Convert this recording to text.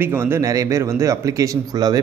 வந்து நிறைய பேர் வந்து அப்ளிகேஷன் ஃபுல்லாகவே.